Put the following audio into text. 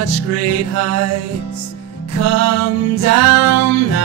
Great heights, come down.